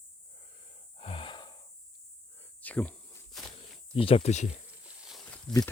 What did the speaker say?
지금 이잡듯이.